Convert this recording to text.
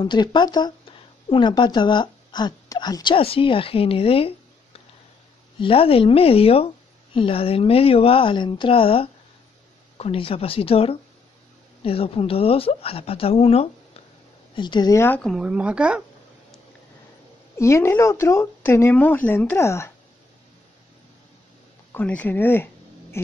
Tres patas. Una pata va al chasis, a GND. La del medio va a la entrada con el capacitor de 2.2 a la pata 1 del TDA, como vemos acá. Y en el otro tenemos la entrada con el GND.